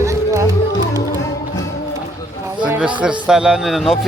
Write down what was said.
Sylvester Stallone'nin o.